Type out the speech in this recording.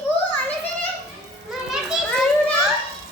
અને છે ને મને મારું નામ.